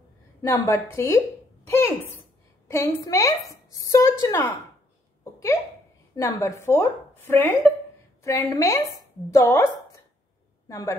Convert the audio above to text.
Number 3, thinks. Thinks means सोचना। Okay. Number 4, friend. Friend means दोस्त। Number